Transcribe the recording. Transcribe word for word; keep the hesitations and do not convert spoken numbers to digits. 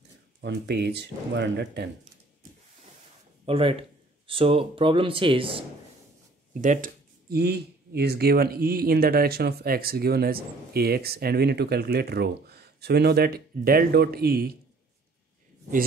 on page one hundred ten. Alright, so problem says that E is given, E in the direction of x is given as A X, and we need to calculate rho. So we know that del dot E is